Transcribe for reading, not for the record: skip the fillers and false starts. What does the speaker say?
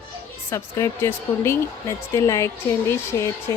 Subscribe చేసుకోండి. నచ్చితే like చేయండి, షేర్ చేయండి.